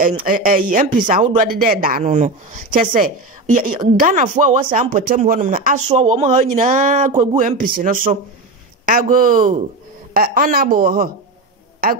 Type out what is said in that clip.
MPs ahodoɔ deda ɛda ano no, kyɛ sɛ Ghanafoɔ a ɛwɔ saa mpɔtam hɔnom no asoɔ wɔn ha nyinaa kɔgu MPs no so. Ago, honourable wɔ hɔ.